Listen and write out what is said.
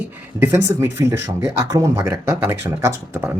Defensive মিডফিল্ডের সঙ্গে আক্রমণ ভাগের একটা কানেকশনের কাজ করতে পারেন।